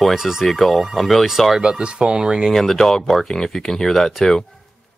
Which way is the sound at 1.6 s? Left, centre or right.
Centre.